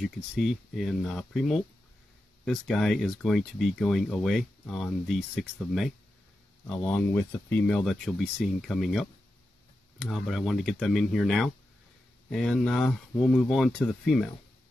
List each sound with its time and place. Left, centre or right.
0.0 s speech: centre